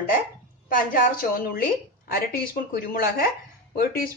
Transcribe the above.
ഇപ്പം 5-6 ചുവന്നുള്ളി, അര ടീസ്പൂൺ കുരുമുളക്, 1 ടീസ്പൂൺ.